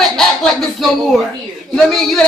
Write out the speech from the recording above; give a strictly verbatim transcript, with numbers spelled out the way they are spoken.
Act like this no more. You know what I mean? You gotta